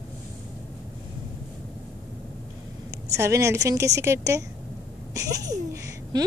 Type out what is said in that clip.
Sawin elephant कैसे करते हैं?